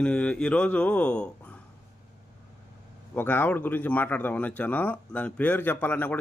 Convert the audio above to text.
నేను ఈరోజు ఒక ఆవిడ గురించి మాట్లాడదామని వచ్చాను. దాని పేరు చెప్పాలన్నా కూడా.